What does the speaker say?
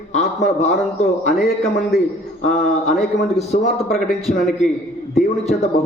ఆత్మల భారంతో అనేక మందికి సువార్త ప్రకటించడానికి దేవుని చేత.